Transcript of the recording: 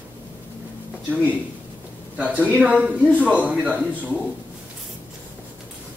정의. 자, 정의는 인수라고 합니다. 인수.